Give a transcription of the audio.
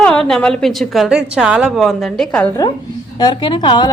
నెమలి పింఛం కలర్. ఇది చాలా బాగుందండి కలర్. ఎవరికైనా కావాలి.